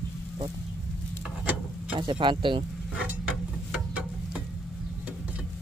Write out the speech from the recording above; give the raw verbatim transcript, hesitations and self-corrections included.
ปลด ให้สายพานตึง